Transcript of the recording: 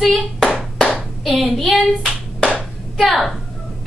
Indians, go.